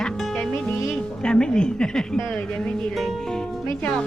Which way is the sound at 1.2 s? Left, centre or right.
Left.